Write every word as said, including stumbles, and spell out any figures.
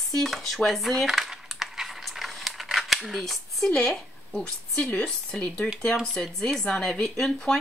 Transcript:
Ici, choisir les stylets ou stylus, les deux termes se disent. Vous en avez une pointe.